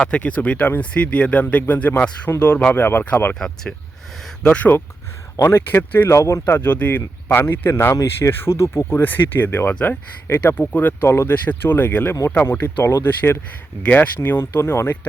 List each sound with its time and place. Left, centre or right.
0.1 s speech: centre
3.3 s speech: centre
4.4 s speech: centre
6.1 s speech: left
6.4 s speech: left
10.2 s speech: left
13.8 s speech: left